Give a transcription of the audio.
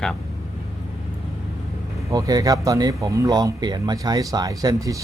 ครับ โอเคครับ ตอนนี้ผมลองเปลี่ยนมาใช้สายเส้นที่